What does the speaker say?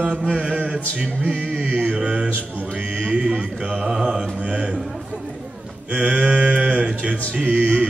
Έτσι μοίρες που βρήκανε, κι έτσι.